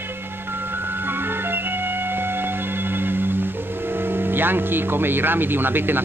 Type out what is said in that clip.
Bianchi come i rami di un abete.